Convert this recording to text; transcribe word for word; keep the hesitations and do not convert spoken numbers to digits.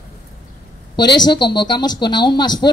Por eso convocamos con aún más fuerza.